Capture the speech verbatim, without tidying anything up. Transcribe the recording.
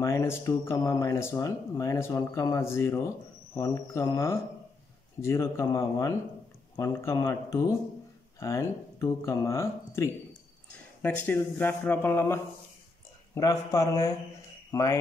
Minus two comma minus one, minus one comma zero, one comma zero comma one, one comma two and two comma three. Next இது graph draw பண்ணலாமா? Graph பாருங்கள்.